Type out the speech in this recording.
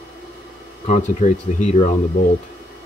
Concentrates the heat around the bolt.